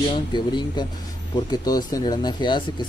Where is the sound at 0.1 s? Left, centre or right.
Centre.